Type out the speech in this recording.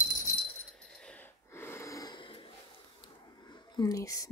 Nice.